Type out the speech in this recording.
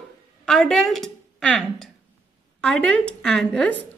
Adult ant. Adult ant is